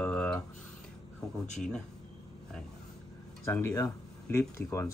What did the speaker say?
009 này. Đấy. Răng đĩa lip thì còn.